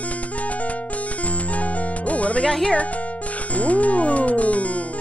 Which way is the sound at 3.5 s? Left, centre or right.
Left.